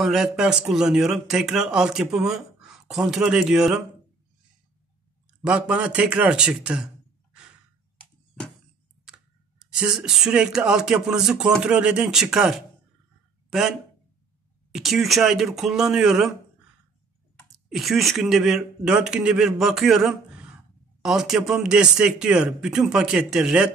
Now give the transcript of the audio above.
Redbox kullanıyorum. Tekrar altyapımı kontrol ediyorum. Bak bana tekrar çıktı. Siz sürekli altyapınızı kontrol edin, çıkar. Ben 2-3 aydır kullanıyorum. 2-3 günde bir, 4 günde bir bakıyorum. Altyapım destekliyor. Bütün paketleri. Red.